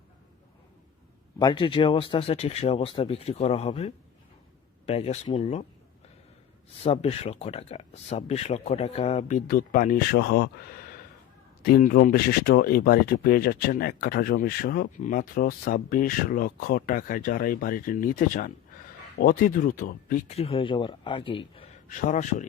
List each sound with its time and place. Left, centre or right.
1.4 s speech: centre
6.8 s speech: left
11.6 s speech: left
20.3 s speech: left